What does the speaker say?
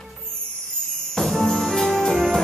(no speech)